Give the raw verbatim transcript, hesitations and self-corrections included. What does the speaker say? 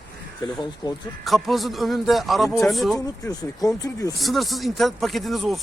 Telefon kontür. Kapınızın önünde araba İnterneti olsun. unutmuyorsun. Kontür diyorsun. Sınırsız internet paketiniz olsun.